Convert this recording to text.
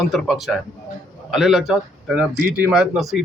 स्वतंत्र पक्ष आहे. आले लक्षात? त्यांना बी टीम आहेत ना सी.